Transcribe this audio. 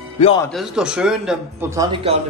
Ja, das ist doch schön, der Botanikgarten.